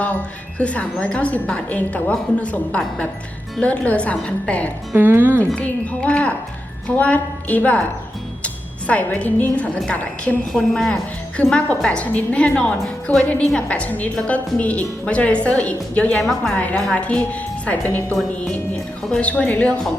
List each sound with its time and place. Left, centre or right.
0.6 s a woman's voice: centre
4.9 s speech: right
5.5 s a woman's voice: centre
8.9 s a woman's voice: centre
11.5 s a woman's voice: centre
16.6 s a woman's voice: centre